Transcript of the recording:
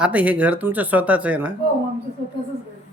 आता हे घर तुमचं स्वतःच आहे ना? हो, आमचं स्वतःच घर आहे.